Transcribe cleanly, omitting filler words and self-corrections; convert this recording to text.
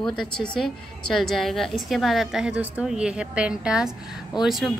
बहुत अच्छे से चल जाएगा। इसके बाद आता है दोस्तों ये है पेंटास, और इसमें।